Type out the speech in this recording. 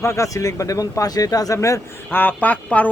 পাকা ceiling fan. এবং পাশে এটা আছে আপনার পাক পার।